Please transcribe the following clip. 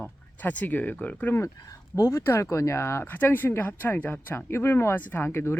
자치교육을. 그러면 뭐부터 할 거냐? 가장 쉬운 게 합창이죠, 합창. 입을 모아서 다 함께 노래.